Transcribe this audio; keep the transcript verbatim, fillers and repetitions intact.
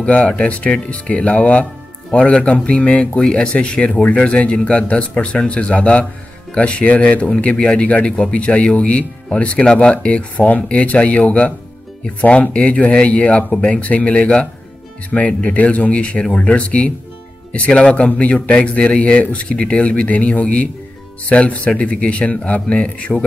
होगा अटेस्टेड। इसके अलावा और अगर कंपनी में कोई ऐसे शेयर होल्डर्स हैं जिनका दस परसेंट से ज़्यादा का शेयर है तो उनके भी I D card की कॉपी चाहिए होगी। और इसके अलावा एक फॉर्म ए चाहिए होगा। ये फॉर्म ए जो है ये आपको बैंक से ही मिलेगा, इसमें डिटेल्स होंगी शेयर होल्डर्स की। इसके अलावा कंपनी जो टैक्स दे रही है उसकी डिटेल भी देनी होगी। सेल्फ सर्टिफिकेशन आपने शो।